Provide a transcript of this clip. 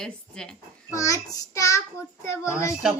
এসছে। 5টা করতে বলেছিল।